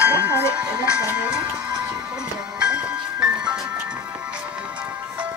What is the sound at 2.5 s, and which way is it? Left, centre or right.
Music, centre.